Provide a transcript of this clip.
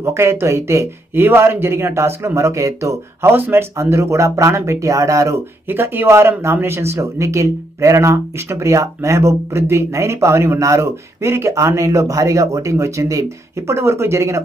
ఒక ఎత్తు అయితే ఈ వారం జరిగిన టాస్క్లు మరొక ఎత్తు. హౌస్ మేట్స్ అందరూ కూడా ప్రాణం పెట్టి ఆడారు. ఇక ఈ వారం నామినేషన్స్ లో నిఖిల్, ప్రేరణ, విష్ణుప్రియ, మెహబూబ్, పృథ్వీ, నయని పావని ఉన్నారు. వీరికి ఆన్లైన్ లో భారీగా ఓటింగ్ వచ్చింది. ఇప్పటి వరకు జరిగిన